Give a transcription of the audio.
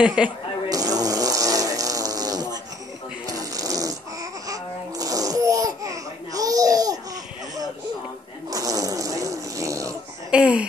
Hi, Rachel. All right. Okay, right now it's that sound. Then another song, then.